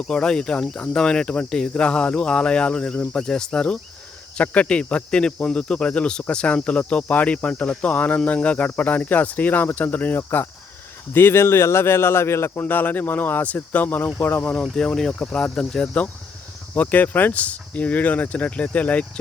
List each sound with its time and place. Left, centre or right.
0.1 s speech: centre; by 10.2 s left
10.2 s speech: left
12.5 s speech: left
14.5 s speech: centre
16.7 s speech: left